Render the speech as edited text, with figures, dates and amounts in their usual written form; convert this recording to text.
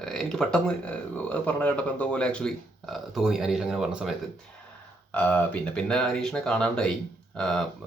എനിക്ക് പെട്ടെന്ന് അത് പറഞ്ഞ കേട്ടപ്പോൾ എന്തോ പോലെ ആക്ച്വലി തോന്നി അനീഷ് അങ്ങനെ പറഞ്ഞ സമയത്ത്. പിന്നെ പിന്നെ അനീഷിനെ കാണാണ്ടായി.